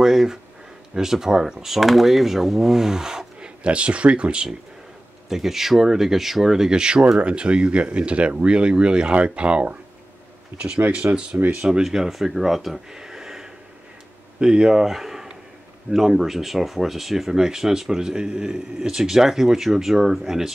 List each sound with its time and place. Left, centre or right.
0.0 s speech: centre
5.3 s speech: centre; by 9.8 s right
10.8 s speech: right
11.6 s speech: centre
12.9 s a sound: centre
14.4 s speech: centre